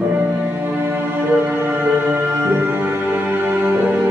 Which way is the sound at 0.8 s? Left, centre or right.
Right.